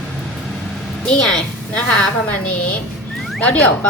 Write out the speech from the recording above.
นี่ไงนะคะ ประมาณนี้ แล้วเดี๋ยว